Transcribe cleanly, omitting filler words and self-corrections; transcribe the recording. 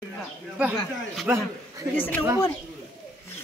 वाह वाह। किसने ऊपर।